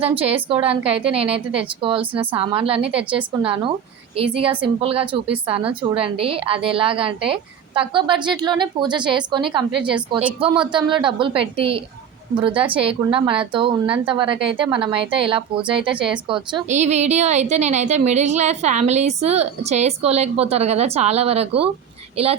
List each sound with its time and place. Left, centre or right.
0.4 s a woman's voice: right